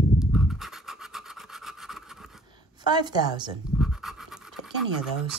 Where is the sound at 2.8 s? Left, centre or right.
Centre.